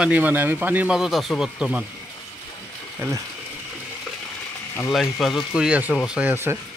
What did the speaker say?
পানী মানে আমি পানীৰ মাজত আছোঁ বৰ্তমান। আল্লাহ হিফাজত কৰি আছে, বচাই আছে।